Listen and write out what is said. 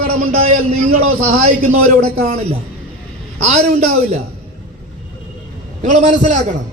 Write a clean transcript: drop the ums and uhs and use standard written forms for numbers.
അപകടമുണ്ടായാൽ നിങ്ങളോ സഹായിക്കുന്നവരോ ഇവിടെ കാണില്ല, ആരും ഉണ്ടാവില്ല. നിങ്ങൾ മനസ്സിലാക്കണം.